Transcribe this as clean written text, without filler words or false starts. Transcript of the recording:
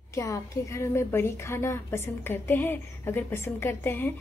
क्या आपके घरों में बड़ी खाना पसंद करते हैं? अगर पसंद करते हैं।